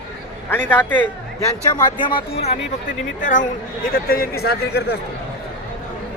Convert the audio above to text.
आणि दाते यांच्या माध्यमातून आम्ही फक्त निमित्त राहून ही दत्तजयंती साजरी करत असतो.